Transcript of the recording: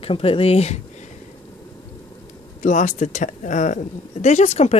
Completely lost the they just completely.